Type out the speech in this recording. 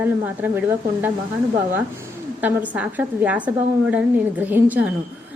మాత్రం విడవకుండా మహానుభావ, తమరు సాక్షాత్ వ్యాస భగవానుడని నేను గ్రహించాను.